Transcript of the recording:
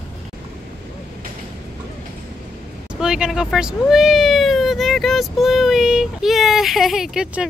Is Bluey gonna go first? Woo! There goes Bluey! Yay! Good job.